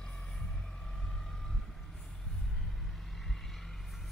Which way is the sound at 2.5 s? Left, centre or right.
Centre.